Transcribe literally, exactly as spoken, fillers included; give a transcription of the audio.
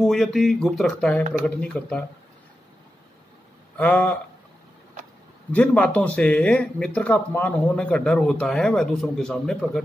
गुप्त रखता है, प्रकट नहीं करता। आ, जिन बातों से मित्र का अपमान होने का डर होता है वह दूसरों के सामने प्रकट।